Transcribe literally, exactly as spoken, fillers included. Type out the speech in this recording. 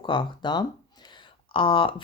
Руках, да? А.